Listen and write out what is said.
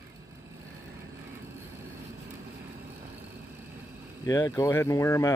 Yeah, go ahead and wear them out.